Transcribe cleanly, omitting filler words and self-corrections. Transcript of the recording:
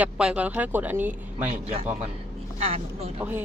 ยบปล่อยก่อนค่อยกดอันนี้ ไม่เหยียบพร้อมกัน หนู โอเค